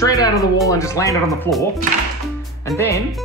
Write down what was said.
Straight out of the wall and just landed on the floor. And then